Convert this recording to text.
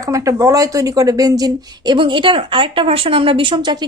এরকম একটা বলয় তৈরি করে বেনজিন। এবং এটার আরেকটা ভার্সন আমরা বিষম চাকরিক।